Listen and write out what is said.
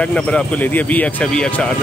Number आपको ले दिया, VX है, VXR।